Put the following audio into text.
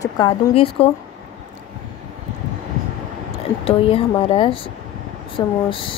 चिपका दूँगी इसको। तो ये हमारा समोसा।